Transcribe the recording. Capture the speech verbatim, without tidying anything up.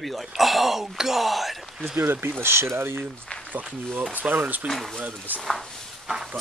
Be like, oh god. Just be able to beat the shit out of you and just fucking you up. Spider-Man just put you in the web and just.